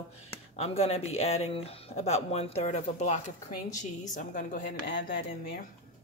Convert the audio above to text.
I'm going to be adding about 1/3 of a block of cream cheese. I'm going to go ahead and add that in there.